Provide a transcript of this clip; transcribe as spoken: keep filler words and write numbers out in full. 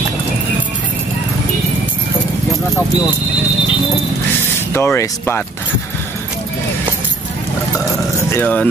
Tourist spot. Uh, yun.